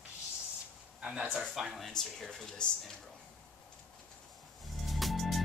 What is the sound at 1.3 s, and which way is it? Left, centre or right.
Speech, centre.